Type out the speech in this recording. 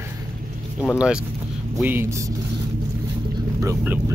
Look at my nice weeds. Blah, blah, blah.